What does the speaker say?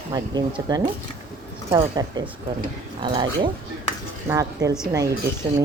మగ్గించుకొని stove కట్టేసుకోండి. అలాగే నాకు తెలిసిన ఈ డిష్.